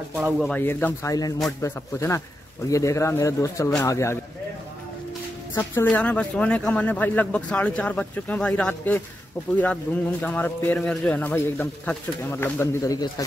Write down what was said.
पड़ा हुआ भाई, एकदम साइलेंट मोड पे सब कुछ है ना। और ये देख रहा है मेरे दोस्त चल रहे हैं आगे आगे, सब चले जा रहे हैं। बस सोने का मन है भाई। लगभग 4:30 बज चुके हैं भाई रात के, और पूरी रात घूम घूम के हमारे पैर मेर जो है ना भाई एकदम थक चुके हैं, मतलब गंदी तरीके से थक।